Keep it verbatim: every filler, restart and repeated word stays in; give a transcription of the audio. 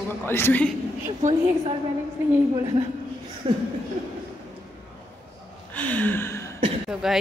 होगा कॉलेज में। बोले एक साल पहले इसने यही बोला था। तो गाइस।